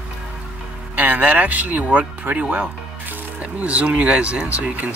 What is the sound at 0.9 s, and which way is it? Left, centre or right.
Speech, right.